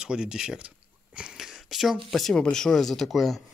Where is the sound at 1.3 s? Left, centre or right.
Centre.